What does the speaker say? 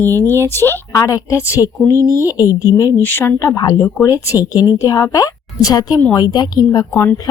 নিয়ে নিয়েছি। আর একটা ছেঁকুনি নিয়ে এই ডিমের মিশ্রণটা ভালো করে ছেঁকে নিতে হবে, যাতে ময়দা কিংবা কর্নফ্লাওয়ার।